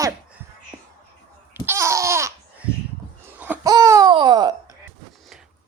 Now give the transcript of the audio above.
О!